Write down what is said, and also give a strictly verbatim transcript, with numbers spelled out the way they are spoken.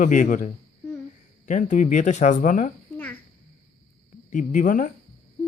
বিয়ে করে? কেন, তুমি বিয়েতে সাজবা না? না। টিপ দিবা না?